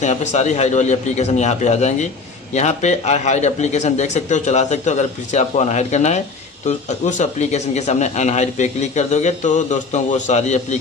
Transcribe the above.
यहाँ पे सारी हाइड वाली एप्लीकेशन यहाँ पे आ जाएंगी। यहाँ पे हाइड एप्लीकेशन देख सकते हो, चला सकते हो। अगर फिर से आपको अनहाइड करना है तो उस एप्लीकेशन के सामने अनहाइड पे क्लिक कर दोगे तो दोस्तों वो सारी एप्लीकेशन।